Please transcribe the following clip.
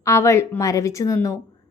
അവൾ മരവിച്ചു നിന്നു.